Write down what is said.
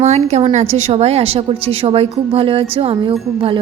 কেমন আছে সবাই? আশা করছি সবাই খুব ভালো আছো, আমিও খুব ভালো।